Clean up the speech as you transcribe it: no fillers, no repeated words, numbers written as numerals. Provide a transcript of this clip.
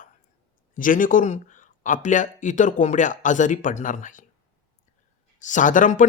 जेणेकरून आपल्या इतर कोंबड्या आजारी पडणार नाही. साधारणपणे.